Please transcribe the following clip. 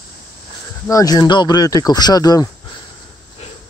No dzień dobry, tylko wszedłem.